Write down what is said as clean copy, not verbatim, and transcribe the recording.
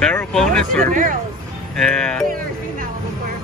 Barrel bonus or? Barrels. Yeah. I've never seen that one before.